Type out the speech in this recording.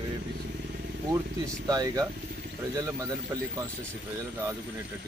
వేపించి పూర్తి స్థాయిగా ప్రజలు మదనపల్లి కాన్స్టిట్యున్సీ ప్రజలకు ఆదుకునేటట్టు.